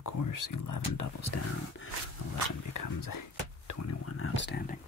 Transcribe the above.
Of course, 11 doubles down. 11 becomes a 21 outstanding.